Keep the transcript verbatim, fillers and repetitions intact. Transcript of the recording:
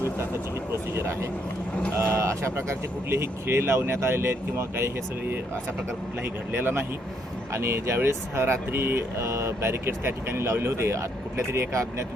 चोवीस तासाची ही प्रोसिजर आहे. अ, अशा प्रकारचे कुठलेही खिळे लावण्यात आलेले आहेत किंवा काही हे सगळी अशा प्रकार कुठलाही घडलेला नाही. आणि ज्यावेळेस रात्री बॅरिकेड्स त्या ठिकाणी लावले होते, आ- कुठल्या तरी एका अज्ञात.